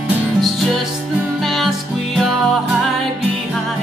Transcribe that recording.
It's just the mask we all hide behind.